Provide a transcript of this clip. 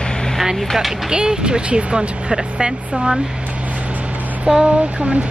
And he's got a gate which he's going to put a fence on. All coming.